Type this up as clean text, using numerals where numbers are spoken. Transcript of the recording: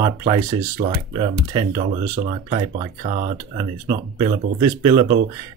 Places like $10, and I pay by card, and it's not billable. This billable